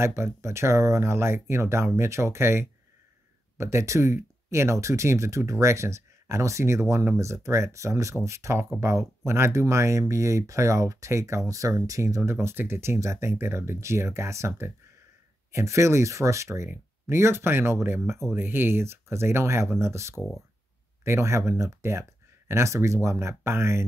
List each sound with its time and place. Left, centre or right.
0.0 s speech: right